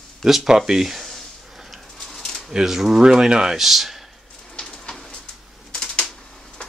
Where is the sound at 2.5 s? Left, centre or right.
Centre.